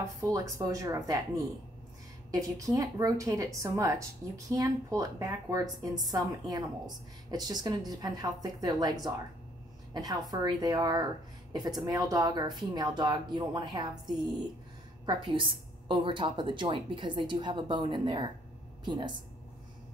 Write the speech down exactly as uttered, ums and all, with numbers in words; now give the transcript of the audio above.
Full exposure of that knee. If you can't rotate it so much, you can pull it backwards in some animals. It's just gonna depend how thick their legs are and how furry they are. If it's a male dog or a female dog, you don't wanna have the prepuce over top of the joint because they do have a bone in their penis.